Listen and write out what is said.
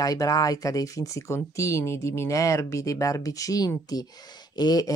Ebraica dei Finzi Contini, di Minerbi, dei Barbicinti e